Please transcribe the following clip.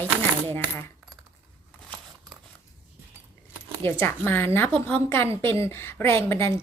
ที่ไหนเลยนะคะ เดี๋ยวจะมานับพร้อมๆกันเป็นแรงบันดาล